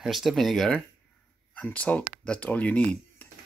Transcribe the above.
Here's the vinegar and salt. That's all you need.